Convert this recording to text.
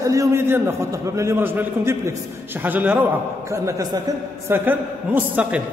اليومية ديالنا. خوتنا حبابنا اليوم راه جبنا لكم ديبليكس، شي حاجة اللي روعه، كأنك ساكن سكن مستقل.